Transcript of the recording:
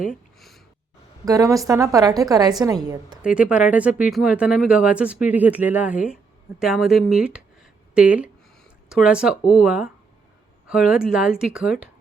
गरम असताना पराठे करायचे नाही आहेत. तर इथे पराठ्याचं पीठ मळताना मी गव्हाचंच पीठ घेतलेलं आहे. त्यामध्ये मीठ, तेल, थोडासा ओवा, हळद, लाल तिखट.